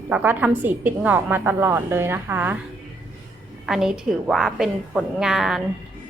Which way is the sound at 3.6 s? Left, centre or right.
Centre.